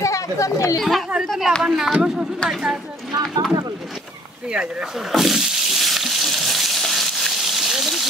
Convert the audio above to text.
আমার শাড়ি তো লাভার না, আমার শ্বশুর বাড়িতে আছে। পেঁয়াজ রসুন।